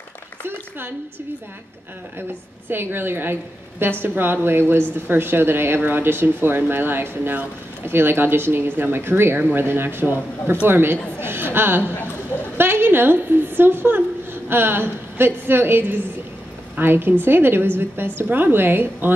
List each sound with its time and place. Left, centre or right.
0.5 s speech: right
2.7 s a woman's voice: right